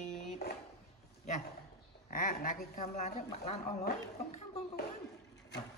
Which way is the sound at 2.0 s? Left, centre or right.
Left.